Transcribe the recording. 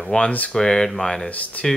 1 squared minus 2